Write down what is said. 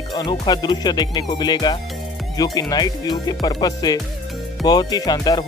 अनोखा दृश्य देखने को मिलेगा, जो कि नाइट व्यू के पर्पस से बहुत ही शानदार।